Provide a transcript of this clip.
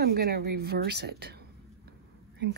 I'm going to reverse it and